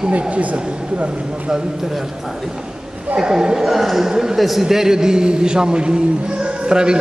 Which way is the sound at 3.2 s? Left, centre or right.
Centre.